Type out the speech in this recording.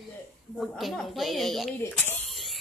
I'm not playing. Delete it.